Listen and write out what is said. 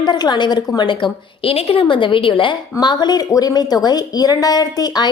நண்பர்கள் அனைவருக்கும் வணக்கம். இன்னைக்கு நம்ம இந்த வீடியோல மகளிர் உரிமை தொகை 2500.